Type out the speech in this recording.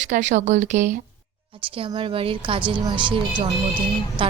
নমস্কার সকলকে। আজকে আমার বাড়ির কাজল মাসির জন্মদিন, তার।